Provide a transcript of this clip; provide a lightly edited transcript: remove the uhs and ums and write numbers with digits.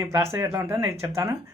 Process ఎట్లా ఉంటుందో నేను చెప్తాను.